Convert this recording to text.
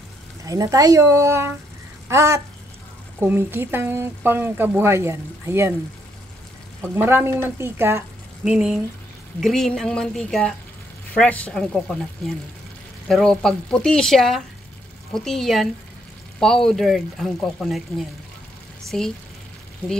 Kain na tayo! At kumikitang pangkabuhayan. Ayan. Pag maraming mantika, meaning green ang mantika, fresh ang coconut niyan. Pero pag puti siya, puti yan, powdered ang coconut niyan. See? Hindi.